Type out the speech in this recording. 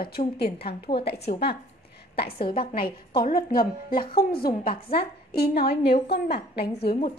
Chung tiền thắng thua tại chiếu bạc. Tại sới bạc này có luật ngầm là không dùng bạc rác, ý nói nếu con bạc đánh dưới.